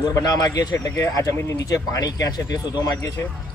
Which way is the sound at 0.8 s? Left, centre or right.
Left.